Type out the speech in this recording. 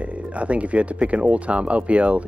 I think if you had to pick an all-time OPL